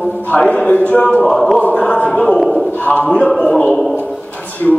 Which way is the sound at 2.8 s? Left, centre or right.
Left.